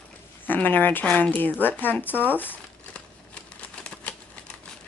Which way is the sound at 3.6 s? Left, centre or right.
Left.